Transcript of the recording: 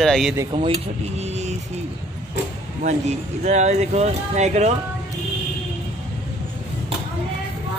इधर आइए, देखो मोरी छोटी सी भांजी इधर आओ, देखो मैं करो।